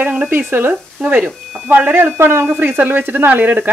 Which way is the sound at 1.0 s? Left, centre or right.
Right.